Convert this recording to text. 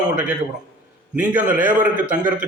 உங்கள்கிட்ட கேட்க போகிறோம். நீங்கள் அந்த லேபருக்கு தங்கறதுக்கு.